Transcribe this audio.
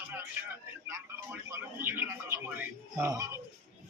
હા.